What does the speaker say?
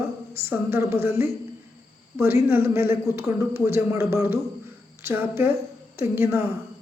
ಸಂದರ್ಭದಲ್ಲಿ ಬರೀ ನೆಲದ ಮೇಲೆ ಕೂತ್ಕೊಂಡು ಪೂಜೆ ಮಾಡಬಾರ್ದು. ಚಾಪೆ, ತೆಂಗಿನ.